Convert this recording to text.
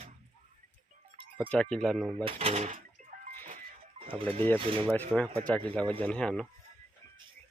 50 કિલાનું બાચકું આપણે ડીએપીનું બાચકું હે, 50 કિલા વજન છે આનું.